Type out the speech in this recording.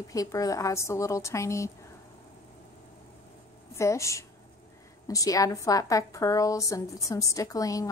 Paper that has the little tiny fish. And she added flat back pearls and did some stickling